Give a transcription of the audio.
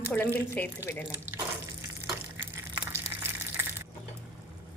குழம்பில் சேர்த்து விடலாம்.